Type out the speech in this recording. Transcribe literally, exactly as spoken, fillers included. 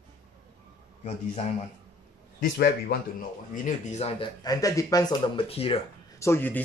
Your design one. This is where we want to know. We need to design that, and that depends on the material. So you.